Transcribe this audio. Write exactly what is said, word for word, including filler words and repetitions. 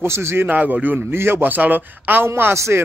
Kwụsịzi na-aghọrị unu n'ihe gbasara ahụmasị.